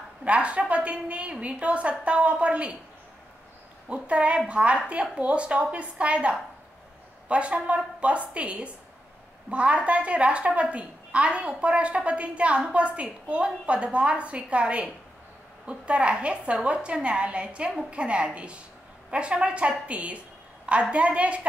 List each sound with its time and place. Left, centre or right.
0.2 s a woman's voice: centre
3.9 s a woman's voice: centre